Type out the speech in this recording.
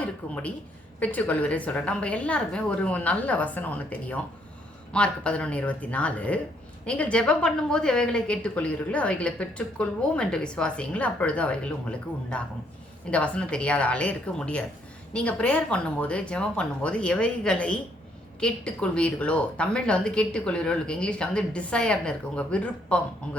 இருக்கும்படி பெற்றுக்கொள்வீர்கள் சொல்கிறேன். நம்ம எல்லாருக்குமே ஒரு நல்ல வசனம் ஒன்று தெரியும். மார்க் 11:24, நீங்கள் ஜெபம் பண்ணும்போது எவைகளை கேட்டுக்கொள்கிறீர்களோ அவைகளை பெற்றுக்கொள்வோம் என்று விசுவாசியுங்கள், அப்பொழுது அவைகள் உங்களுக்கு உண்டாகும். இந்த வசனம் தெரியாத ஆளே இருக்க முடியாது. நீங்கள் ப்ரேயர் பண்ணும்போது, ஜெபம் பண்ணும்போது எவைகளை கேட்டுக்கொள்வீர்களோ, தமிழில் வந்து கேட்டுக்கொள்வீர்கள், இங்கிலீஷில் வந்து டிசையர்னு இருக்குது. உங்கள் விருப்பம், உங்கள்